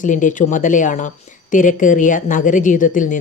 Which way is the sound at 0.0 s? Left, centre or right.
Left.